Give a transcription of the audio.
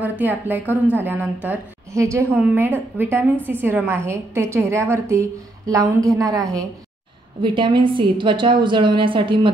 वरती अप्लाय करून झाल्यानंतर हे जे homemade vitamin C Serum आहे ते चेहऱ्यावरती लावून घेणार आहे. व्हिटॅमिन सी त्वचा उजळवण्यासाठी.